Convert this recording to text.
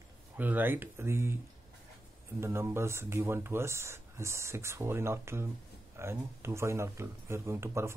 We'll write the numbers given to us is 6 4 in octal and 2 5 in octal. We are going to perform.